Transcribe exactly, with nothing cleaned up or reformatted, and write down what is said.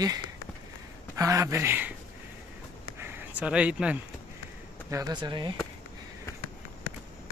हाँ मेरे चढ़ाई इतना ज़्यादा चढ़ाई है।